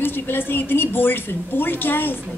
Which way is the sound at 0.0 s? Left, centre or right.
Left.